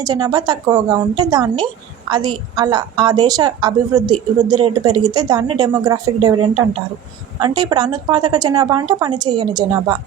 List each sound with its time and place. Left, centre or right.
0.0 s speech: centre